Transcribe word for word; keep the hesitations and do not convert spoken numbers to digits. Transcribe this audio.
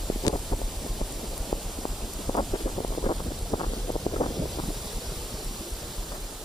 (no speech)